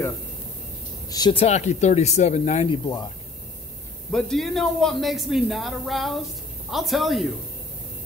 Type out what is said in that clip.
Shiitake 3790 block. But do you know what makes me not aroused? I'll tell you.